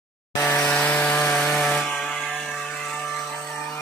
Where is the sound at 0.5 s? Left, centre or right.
Left.